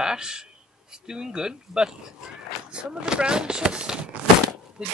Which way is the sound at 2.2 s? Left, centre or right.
Centre.